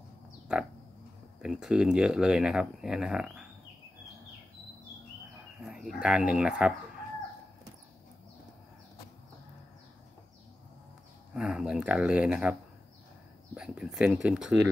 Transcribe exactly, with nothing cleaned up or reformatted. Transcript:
ตัด เป็นคลื่นเยอะเลยนะครับเนี่ยนะฮะ อีกด้านหนึ่งนะครับ เหมือนกันเลยนะครับ แบ่งเป็นเส้นคลื่น